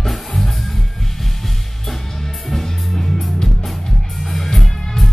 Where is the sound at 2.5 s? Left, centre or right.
Centre.